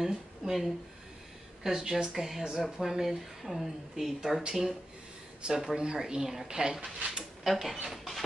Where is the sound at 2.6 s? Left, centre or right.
Centre.